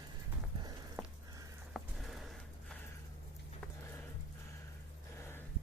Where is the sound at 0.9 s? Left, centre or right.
Centre.